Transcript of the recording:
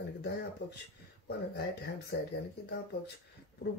यानी कि दायां पक्ष, one right hand side यानी कि दायां पक्ष। प्रूफ।